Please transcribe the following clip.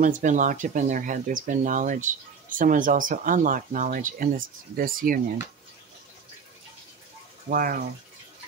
Someone's been locked up in their head. There's been knowledge. Someone's also unlocked knowledge in this union. Wow.